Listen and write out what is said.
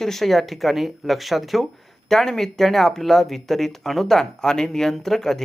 शीर्ष या ठिकाणी लक्षात घेऊ. त्यानिमित्ताने आपल्याला वितरित अनुदान आणि नियंत्रक.